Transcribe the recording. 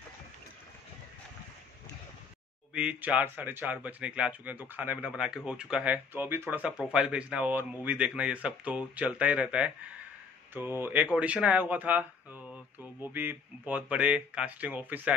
अभी 4 साढ़े 4 बजने के लिए आ चुके हैं, तो खाना वाना बना के हो चुका है। तो अभी थोड़ा सा प्रोफाइल भेजना और मूवी देखना ये सब तो चलता ही रहता है। तो एक ऑडिशन आया हुआ था, तो वो भी बहुत बड़े कास्टिंग ऑफिस से।